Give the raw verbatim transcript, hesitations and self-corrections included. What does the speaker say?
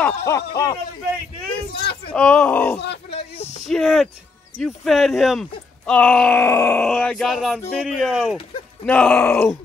Give me another bait, dude. He's laughing. Oh, He's laughing at you. Shit. You fed him. Oh, I got it on video. No.